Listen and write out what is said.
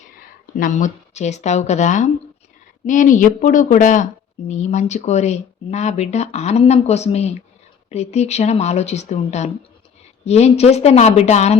నమ్ము చేస్తావు కదా. నేను ఎప్పుడూ కూడా నీ మంచి కోరే, నా బిడ్డ ఆనందం కోసమే ప్రతి క్షణం ఆలోచిస్తూ ఉంటాను. ఏం చేస్తే నా బిడ్డ ఆనందం.